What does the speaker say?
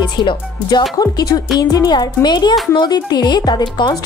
ছিল যখন কিছু ইঞ্জিনিয়ার মেডিয়াস নদীর তীরে তাদের।